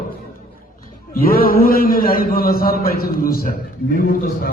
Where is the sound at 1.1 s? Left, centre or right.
Left.